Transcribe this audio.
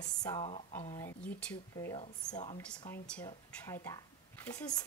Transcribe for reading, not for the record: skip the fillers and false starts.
Saw on YouTube Reels, so I'm just going to try that. This is